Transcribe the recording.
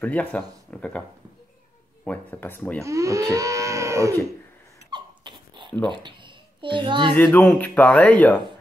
Peux le dire ça, le caca? Ouais, ça passe moyen. Ok, ok. Bon. Je disais donc pareil.